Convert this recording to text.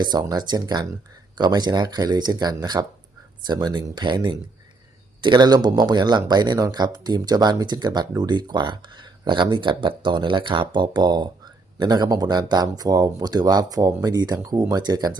2 นัดเช่นกัน ก็ไม่ชนะใครเลยเช่นกันนะครับ เสมอ 1 แพ้ 1 จากการเริ่มผมมองผลงานหลังไปแน่นอนครับ ทีมเจ้าบ้านมิเชนกลัดบัตดูดีกว่าราคาที่กัดบัตรต่อในราคาปอปอแน่นอนครับมองผลงานตามฟอร์มถือว่าฟอร์มไม่ดีทั้งคู่มาเจอกัน